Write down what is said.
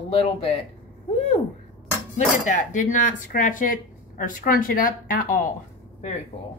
A little bit. Woo! Look at that. Did not scratch it or scrunch it up at all. Very cool.